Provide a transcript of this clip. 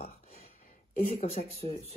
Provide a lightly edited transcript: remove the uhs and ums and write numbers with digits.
Et c'est comme ça que ce